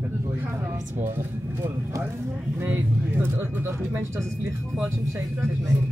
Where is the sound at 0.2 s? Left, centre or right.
Right.